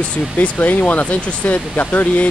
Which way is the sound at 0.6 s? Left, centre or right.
Left.